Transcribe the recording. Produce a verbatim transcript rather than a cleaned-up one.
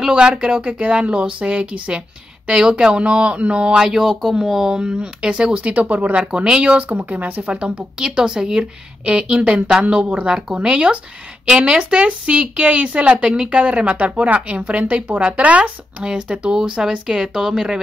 Lugar creo que quedan los C X C. Te digo que aún no, no hallo como ese gustito por bordar con ellos, como que me hace falta un poquito seguir eh, intentando bordar con ellos. En este sí que hice la técnica de rematar por a, enfrente y por atrás. Este, tú sabes que todo mi